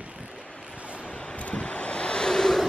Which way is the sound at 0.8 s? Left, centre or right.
Right.